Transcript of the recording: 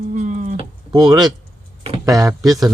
ม ปู่ก็เลยแปลปริศ